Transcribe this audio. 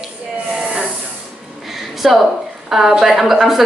So, but I'm still